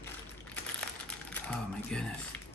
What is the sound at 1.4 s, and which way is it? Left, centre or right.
Speech, centre.